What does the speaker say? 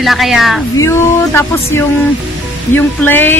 Kaya view, tapos yung place.